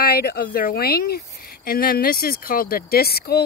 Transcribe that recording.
Of their wing, and then this is called the discal